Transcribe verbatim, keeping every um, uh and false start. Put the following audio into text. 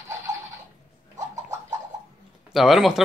A ver, mostrame.